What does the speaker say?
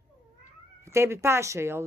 Tebi paše, jel?